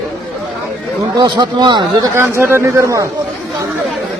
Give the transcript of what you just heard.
কোনটা সৎ মা? যেটা কানছে এটা নিজের মা।